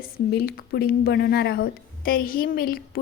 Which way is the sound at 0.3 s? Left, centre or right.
Left.